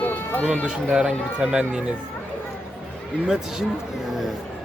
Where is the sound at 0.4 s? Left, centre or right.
Right.